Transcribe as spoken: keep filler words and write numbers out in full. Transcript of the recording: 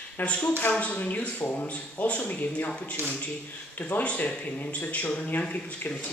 Now, school councils and youth forums also be given the opportunity to voice their opinion to the Children and Young People's Committee.